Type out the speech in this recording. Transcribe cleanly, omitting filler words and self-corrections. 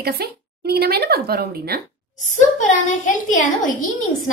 Cafe. இன்னைக்கு நம்ம என்ன பார்க்க போறோம் அப்படின்னா, சூப்பரான ஹெல்த்தியான ஒரு ஈவினிங்.